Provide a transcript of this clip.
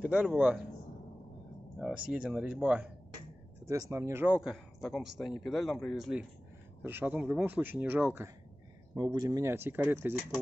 Педаль была съедена, резьба. Соответственно, нам не жалко. В таком состоянии педаль нам привезли. Шатун в любом случае не жалко. Мы его будем менять. И каретка здесь.